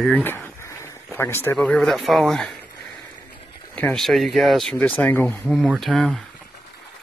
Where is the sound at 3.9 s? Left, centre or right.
Centre.